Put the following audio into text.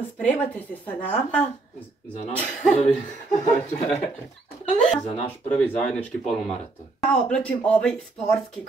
Spremate se sa nama. Za naš prvi zajednički polumaraton. Ja oblačim ovaj sportski.